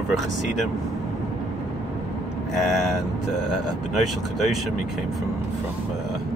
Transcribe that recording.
Hasidim and B'nai Shel Kedoshim. He came from.